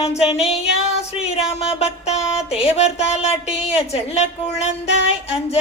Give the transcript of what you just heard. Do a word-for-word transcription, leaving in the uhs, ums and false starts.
ஆஞ்சநேயா ஸ்ரீராம பக்தா, தேவர் தாலாட்டிய செல்ல குழந்தாய். அஞ்ச.